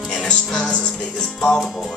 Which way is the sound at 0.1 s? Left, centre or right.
Centre.